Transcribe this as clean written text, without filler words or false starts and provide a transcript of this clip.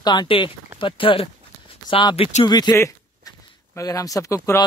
कांटे, पत्थर, सांप, बिच्छू भी थे, मगर हम सबको क्रॉस।